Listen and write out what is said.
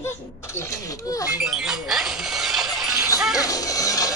也是有不同的那个。